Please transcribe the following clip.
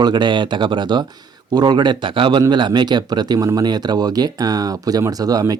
ಒಳಗಡೆ ತಗೊಬರೋದು. ಊರೊಳಗಡೆ ತಗೊಬಂದ್ಮೇಲೆ ಆಮೇಕೆ ಪ್ರತಿ ಮನೆ ಮನೆ ಹತ್ರ ಹೋಗಿ ಪೂಜೆ ಮಾಡಿಸೋದು. ಆಮೇಲೆ.